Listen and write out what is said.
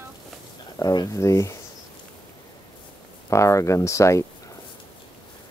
Of the Paragon site.